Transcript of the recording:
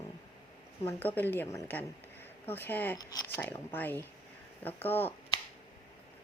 มันก็เป็นเหลี่ยมเหมือนกัน ก็แค่ใส่ลงไป แล้วก็